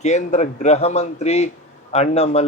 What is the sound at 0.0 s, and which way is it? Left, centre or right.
Speech, left.